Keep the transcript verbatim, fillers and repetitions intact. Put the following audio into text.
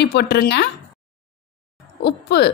போட்டுருங்க. உப்பு.